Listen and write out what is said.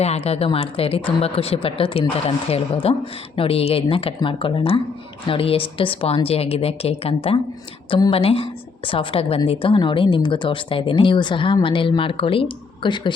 ಆಗಾಗ ಮಾಡ್ತಾಯಿರಿ, ತುಂಬ ಖುಷಿಪಟ್ಟು ತಿಂತಾರೆ ಅಂತ ಹೇಳ್ಬೋದು. ನೋಡಿ, ಈಗ ಇದನ್ನ ಕಟ್ ಮಾಡ್ಕೊಳ್ಳೋಣ. ನೋಡಿ, ಎಷ್ಟು ಸ್ಪಾಂಜಿ ಆಗಿದೆ ಕೇಕ್ ಅಂತ. ತುಂಬಾ ಸಾಫ್ಟಾಗಿ ಬಂದಿತ್ತು. ನೋಡಿ, ನಿಮಗೂ ತೋರಿಸ್ತಾ ಇದ್ದೀನಿ. ನೀವು ಸಹ ಮನೇಲಿ ಮಾಡ್ಕೊಳ್ಳಿ, ಖುಷಿ ಖುಷಿ.